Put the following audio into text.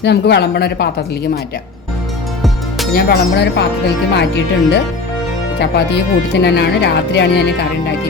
ഇത് നമുക്ക് വിളമ്പണ ഒരു പാത്രത്തിലേക്ക് മാറ്റാം. ഞാൻ വിളമ്പണ ഒരു പാത്രത്തിലേക്ക് മാറ്റിയിട്ടുണ്ട്. ചപ്പാത്തിക്ക് കൂട്ടി തിന്നാനാണ്. രാത്രിയാണ് ഞാൻ കറി ഉണ്ടാക്കി.